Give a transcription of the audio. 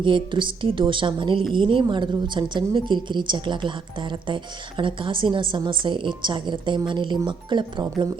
ದೃಷ್ಟಿ ದೋಷ, ಮನೇಲಿ ಏನೇ ಮಾಡಿದ್ರೂ ಸಣ್ಣ ಸಣ್ಣ ಕಿರಿಕಿರಿ ಜಗಳಗಳು ಆಗ್ತಾ ಇರುತ್ತೆ, ಹಣಕಾಸಿನ ಸಮಸ್ಯೆ ಹೆಚ್ಚಾಗಿರುತ್ತೆ, ಮನೇಲಿ ಮಕ್ಕಳ ಪ್ರಾಬ್ಲಮ್.